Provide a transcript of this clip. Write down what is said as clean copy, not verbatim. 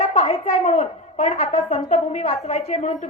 पाहायचं आहे म्हणून, पण आता संतभूमी वाचवायची आहे म्हणून.